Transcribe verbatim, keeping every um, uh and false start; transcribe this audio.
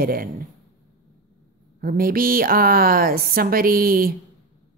Hidden. Or maybe uh, somebody.